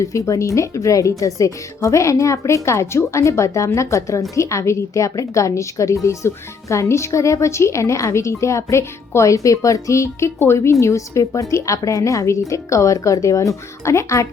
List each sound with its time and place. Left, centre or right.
0.0 s a woman's voice: left